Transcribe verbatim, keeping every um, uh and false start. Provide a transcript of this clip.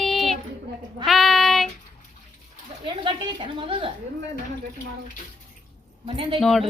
Hi. ನೋಡ್ರಿ.